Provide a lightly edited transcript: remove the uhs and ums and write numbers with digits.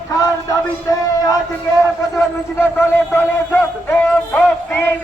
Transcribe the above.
দাবিতে আজকের প্রতিবাদ মিছিলে দলে দলে যোগ দিন। যোগ দিন।